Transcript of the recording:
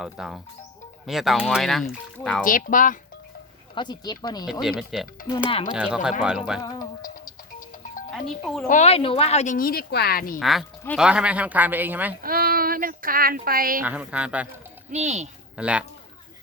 เต่าไม่ใช่เต่างอยนะเต่า เจ็บบ่เขาสิเจ็บบ่นี่ ไม่เจ็บไม่เจ็บ อยู่หน้าบ่เจ็บ เออค่อยๆปล่อยลงไป อันนี้ปูลง โอ้ยหนูว่าเอาอย่างนี้ดีกว่านี่ ฮะ ให้ เออให้มันคลานไปเองใช่ไหม เออให้มันคลานไป อ่ะให้มันคลานไป นี่ นั่นแหละ